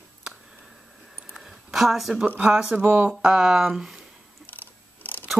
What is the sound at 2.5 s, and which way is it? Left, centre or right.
Speech, centre.